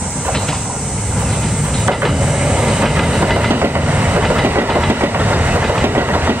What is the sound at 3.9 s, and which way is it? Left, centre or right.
Train, right.